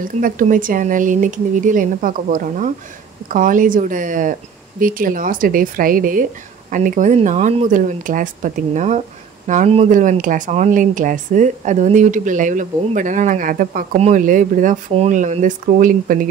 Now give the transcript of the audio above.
Welcome back to my channel. இன்றைக்கி இந்த வீடியோவில் என்ன பார்க்க போகிறோன்னா, காலேஜோட வீக்கில் last day Friday அன்றைக்கி வந்து நான் முதல்வன் கிளாஸ் பார்த்திங்கன்னா, நான் முதல்வன் class online class. அது வந்து யூடியூப்பில் லைவில் போகும். பட் ஆனால் நாங்கள் அதை பார்க்கவும் இல்லை, இப்படி தான் ஃபோனில் வந்து ஸ்க்ரோலிங் பண்ணி.